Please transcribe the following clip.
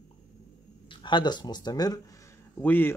حدث مستمر.